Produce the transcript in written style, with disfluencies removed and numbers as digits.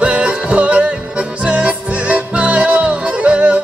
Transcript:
We wtorek wszyscy mają.